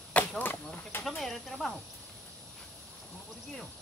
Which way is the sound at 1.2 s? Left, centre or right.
Centre.